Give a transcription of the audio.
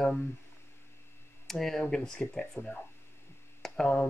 Yeah, I'm going to skip that for now.